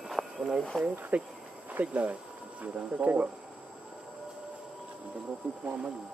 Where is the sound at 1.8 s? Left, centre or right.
Right.